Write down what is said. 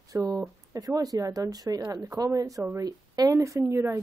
So if you want to see that done, just write that in the comments or write anything your